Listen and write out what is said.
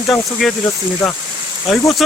현장 소개해드렸습니다. 이곳은